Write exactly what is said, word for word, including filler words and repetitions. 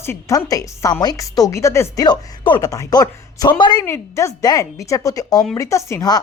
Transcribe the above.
সিদ্ধান্তে সাময়িক স্থগিতাদেশ দিল কলকাতা হাইকোর্ট। সোমবার এই নির্দেশ দেন বিচারপতি অমৃতা সিনহা।